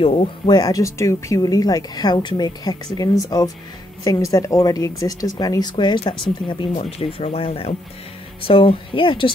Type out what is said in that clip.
Where I just do purely like how to make hexagons of things that already exist as granny squares. That's something I've been wanting to do for a while now. So yeah, just